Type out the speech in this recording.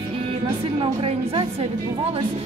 І насильна українізація відбувалась.